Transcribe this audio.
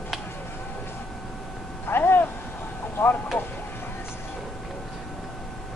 I have a lot of coal.